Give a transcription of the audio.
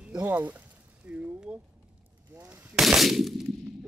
Hold on. 2, 1, 2.